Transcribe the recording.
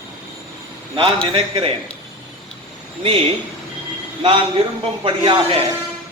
நான் நினைக்கிறேன், நீ நான் விரும்பும்படியாக.